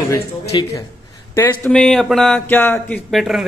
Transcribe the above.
ठीक है। टेस्ट में अपना क्या पैटर्न?